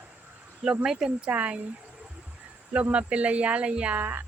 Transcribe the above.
ลมไม่เป็นใจ ลมมาเป็นระยะระยะ